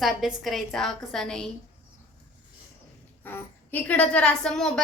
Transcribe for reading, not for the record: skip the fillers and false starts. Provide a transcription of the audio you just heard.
अभ्यास करायचा कसा नाही. इकडं जर असं मोबाईल.